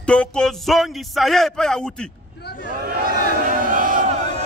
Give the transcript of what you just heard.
Tokozongisa ye epai awuti.